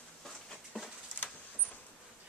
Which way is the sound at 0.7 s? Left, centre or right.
Centre.